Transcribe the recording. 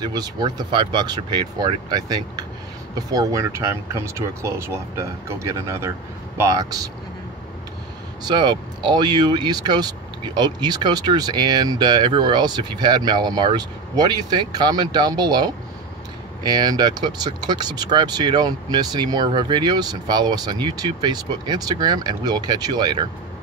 It was worth the $5 we paid for it. I think before wintertime comes to a close, we'll have to go get another box. So, all you East Coasters and everywhere else, if you've had Mallomars, what do you think? Comment down below. And click subscribe so you don't miss any more of our videos, and follow us on YouTube, Facebook, Instagram, and we will catch you later.